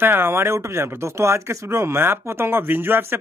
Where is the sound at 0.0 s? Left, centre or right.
Right.